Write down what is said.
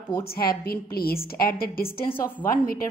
Pots have been placed at the distance of 1 meter.